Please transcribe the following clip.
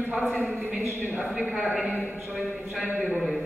Tat sind die Menschen in Afrika eine entscheidende Rolle.